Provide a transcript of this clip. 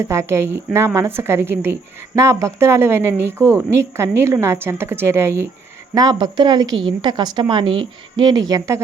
తాకాయి. నా మనసు కరిగింది. నా భక్తురాలువైన నీకు నీ కన్నీళ్లు నా చెంతకు చేరాయి. నా భక్తురాలికి ఇంత కష్టమాని నేను ఎంతగా.